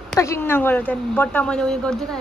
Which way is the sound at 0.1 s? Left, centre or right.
Centre.